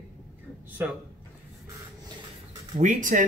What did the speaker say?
So we tend